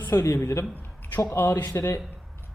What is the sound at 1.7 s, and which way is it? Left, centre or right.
Speech, left.